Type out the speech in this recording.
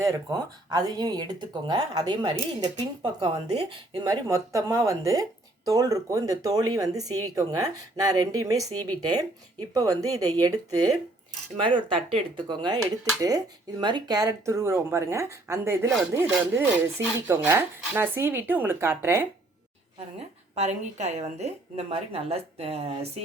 இருக்கும், அதையும் எடுத்துக்கோங்க. அதே மாதிரி இந்த பின்பக்கம் வந்து இது மாதிரி மொத்தமாக வந்து தோல் இருக்கும். இந்த தோலையும் வந்து சீவிக்கோங்க. நான் ரெண்டையுமே சீவிட்டேன். இப்போ வந்து இதை எடுத்து இது மாதிரி ஒரு தட்டு எடுத்துக்கோங்க. எடுத்துட்டு இது மாதிரி கேரட் துருவுறோம் பாருங்கள், அந்த இதில் வந்து இதை வந்து சீவிக்கோங்க. நான் சீவிட்டு உங்களுக்கு காட்டுறேன் பாருங்கள். பரங்கிக்காயை வந்து இந்த மாதிரி நல்லா.